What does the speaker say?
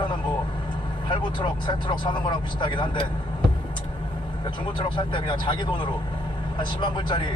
뭐 할부 트럭, 새 트럭 사는 거랑 비슷하긴 한데, 중고 트럭 살 때 그냥 자기 돈으로 한 10만 불짜리.